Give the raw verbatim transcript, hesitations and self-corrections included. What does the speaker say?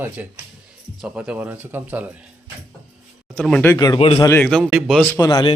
चपात्या बनवायचं काम चालू आहे. तर मंडळी, गडबड झाली एकदम. बस पण आली.